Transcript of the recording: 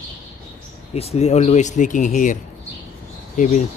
It's always leaking here. Even.